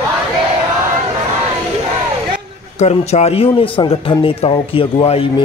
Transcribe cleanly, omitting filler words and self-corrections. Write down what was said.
कर्मचारियों ने संगठन नेताओं की अगुवाई में।